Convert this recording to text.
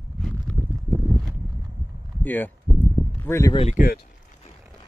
Yeah, really, really good.